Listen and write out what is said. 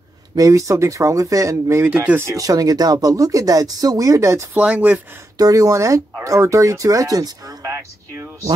Maybe something's wrong with it, and maybe they're just shutting it down. But look at that. It's so weird that it's flying with 31 or 32 engines. Wow.